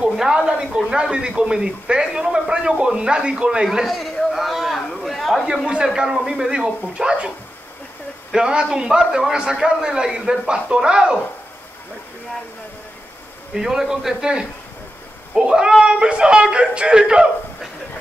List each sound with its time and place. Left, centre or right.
0.1 s a man's voice: centre
3.6 s a sound: centre
5.9 s a man's voice: centre
13.6 s a man's voice: centre